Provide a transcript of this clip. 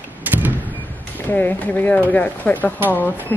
Okay, here we go. We got quite the haul of